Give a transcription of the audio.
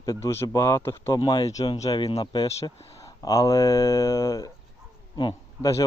Дуже багато. Хто має John J, він напише. Але, ну, навіть.